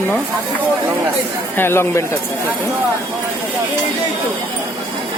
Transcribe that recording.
হ্যাঁ, long belt আছে সাথে।